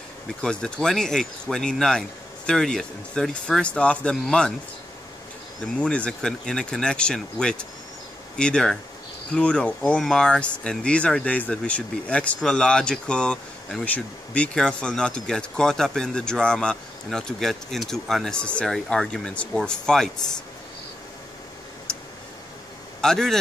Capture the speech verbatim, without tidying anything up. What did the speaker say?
Because the twenty-eighth, twenty-ninth, thirtieth, and thirty-first of the month, the moon is in a connection with either Pluto or Mars, and these are days that we should be extra logical, and we should be careful not to get caught up in the drama and not to get into unnecessary arguments or fights. Other than